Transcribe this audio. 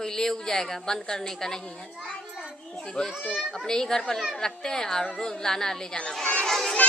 कोई ले जाएगा, बंद करने का नहीं है, इसीलिए इसको अपने ही घर पर रखते हैं और रोज लाना ले जाना।